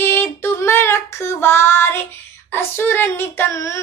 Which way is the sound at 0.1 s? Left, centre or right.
Left.